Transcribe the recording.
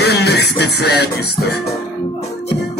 Специалистов.